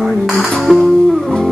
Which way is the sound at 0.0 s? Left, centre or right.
Centre.